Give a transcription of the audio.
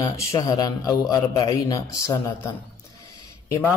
شهرا أو 40 سنة. Imam.